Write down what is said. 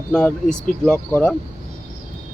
আপনার speed lock করা।